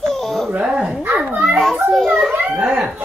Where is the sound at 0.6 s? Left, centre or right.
Centre.